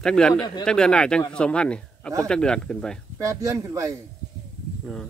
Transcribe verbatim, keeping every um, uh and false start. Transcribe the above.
จักเดือนจักเดือนได้จังผสมพันธุ์นี่เอากบจักเดือนขึ้นไป แปดเดือนขึ้นไป อ๋อ